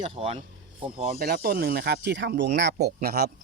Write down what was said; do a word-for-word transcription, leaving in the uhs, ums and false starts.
จะถอนผมถอนไปแล้วต้นหนึ่งนะครับ ที่ทำลงหน้าปกนะครับ